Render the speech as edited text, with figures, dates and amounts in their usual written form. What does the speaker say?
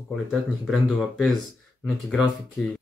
Kvalitetnih brendova bez neke grafike.